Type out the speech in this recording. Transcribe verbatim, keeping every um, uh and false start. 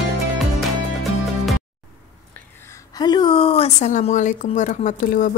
Halo, assalamualaikum warahmatullahi wabarakatuh.